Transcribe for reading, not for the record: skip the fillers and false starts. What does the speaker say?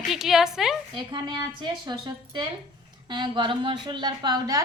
কি কি আছে? এখানে আছে সরষের তেল, গরম মশলার পাউডার।